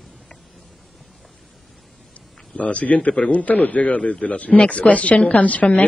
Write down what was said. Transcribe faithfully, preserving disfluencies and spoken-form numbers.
La siguiente pregunta nos llega desde la ciudad de Next question México. Comes from